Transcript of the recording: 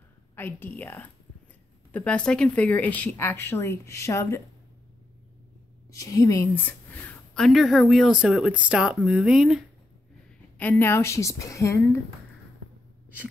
idea. The best I can figure is she actually shoved shavings under her wheel so it would stop moving. And now she's pinned. She